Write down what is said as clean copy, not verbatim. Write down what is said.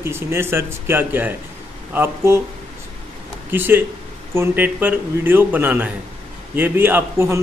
किसी ने सर्च क्या किया है, आपको किसे कंटेंट पर वीडियो बनाना है, ये भी आपको हम।